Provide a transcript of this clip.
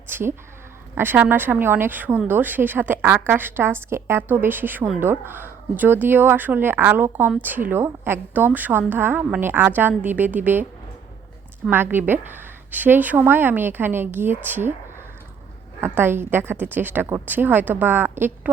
আর সামনাসামনি অনেক সুন্দর, সেই সাথে আকাশটা আজকে এত বেশি সুন্দর, যদিও আসলে আলো কম ছিল, একদম সন্ধ্যা মানে আজান দিবে দিবে মাগরিবের, সেই সময় আমি এখানে গিয়েছি, তাই দেখাতে চেষ্টা করছি। হয়তো বা একটু।